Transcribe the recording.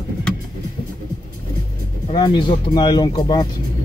Rám izzadt a nylon kabát.